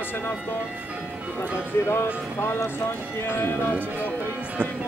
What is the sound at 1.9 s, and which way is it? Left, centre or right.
Speech, left.